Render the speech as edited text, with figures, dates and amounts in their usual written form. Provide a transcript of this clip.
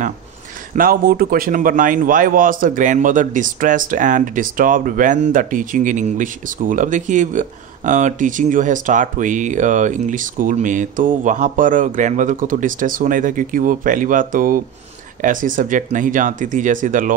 Now move to question number 9. Why was the grandmother distressed and disturbed when the teaching in English school? अब देखिए, teaching जो है start हुई English school में, तो वहाँ पर ग्रैंड मदर को तो डिस्ट्रेस होना ही था, क्योंकि वो पहली बात तो ऐसे सब्जेक्ट नहीं जानती थी जैसे द